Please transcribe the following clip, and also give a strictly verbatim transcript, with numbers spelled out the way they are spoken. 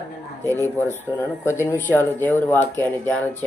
తెలియపరుస్తున్నాను. కొద్ది నిమిషాలు దేవుడి వాక్యాన్ని ధ్యానం.